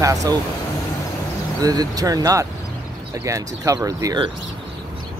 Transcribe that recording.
Pass over, that it turn not again to cover the earth.